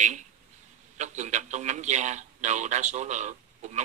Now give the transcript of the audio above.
Rất thường gặp trong nấm da đầu, đa số là ở vùng nông.